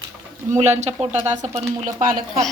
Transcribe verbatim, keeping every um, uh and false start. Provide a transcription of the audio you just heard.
मुलांच्या पोटात असं पण मुलं पालक खात.